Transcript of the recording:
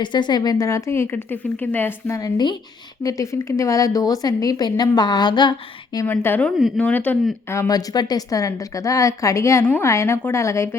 Brush అయిపోయిన తర్వాత ఇక్కడ టిఫిన్ కింద వేస్తున్నానండి. ఇంకా టిఫిన్ కింద ఇవాళ దోశ అండి. పెన్నం బాగా ఏమంటారు నూనెతో మజ్జు పట్టేస్తారంటారు కదా, కడిగాను, అయినా కూడా అలాగైపోయింది.